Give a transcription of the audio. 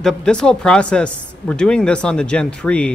This whole process, we're doing this on the Gen 3.